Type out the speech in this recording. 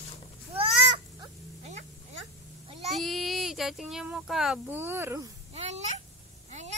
Ih, cacingnya mau kabur.